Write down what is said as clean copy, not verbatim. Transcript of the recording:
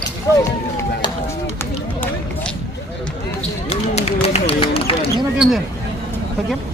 Ano game niya? Game?